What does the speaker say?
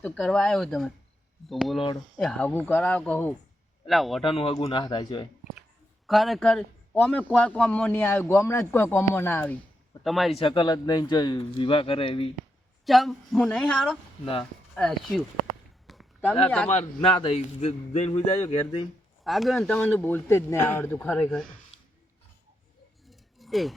તો કરવા આવ્યો તમે. તો બોલો હળો. એ હગું કરાવો કહું. એટલે હોટાનું હગું ના થાય છે. ખરેખર અમે કોઈ કોમમાં નહીં આવે, ગોમડા જ કોઈ કોમમાં ના આવી. તમારી શકલ જ નહીં જો વિવાહ કરે એવી. ચમ, હું નહીં હારો? ના. શું તમે? તમાર ના થઈ, જઈને હુઈ જાજો ઘેર જઈને. આગળ તમને બોલતે જ નહીં આવડતું ખરેખર. એ.